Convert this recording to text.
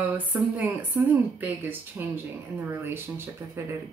Something big is changing in the relationship if it